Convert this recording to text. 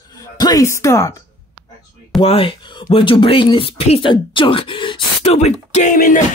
Please stop. Why would you bring this piece of junk, stupid game in the